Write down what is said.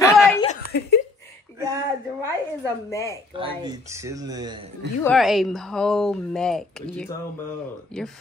Boy, God, Jariah is a Mac. Like, I be chilling. You are a whole Mac. What you talking about? You're.